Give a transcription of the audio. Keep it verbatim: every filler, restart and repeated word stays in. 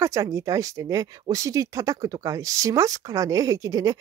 赤ちゃんに対してね、お尻叩くとかしますからね、平気でね。